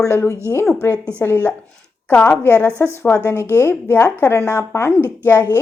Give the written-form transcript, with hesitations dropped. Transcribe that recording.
ಕೊಳ್ಳಲು ಏನೂ ಪ್ರಯತ್ನಿಸಲಿಲ್ಲ. ಕಾವ್ಯ ರಸಾಸ್ವಾದನೆಗೆ ವ್ಯಾಕರಣ ಪಾಂಡಿತ್ಯ.